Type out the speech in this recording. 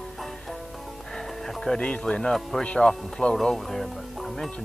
I could easily enough push off and float over there, but I mentioned